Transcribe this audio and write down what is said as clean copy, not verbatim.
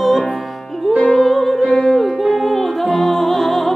ゴルゴダ。